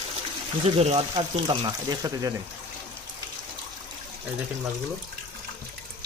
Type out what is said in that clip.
নিচে ধরে আর তুলতাম না, এটা একসাথে দিয়ে দিন। এই দেখেন মাছগুলো।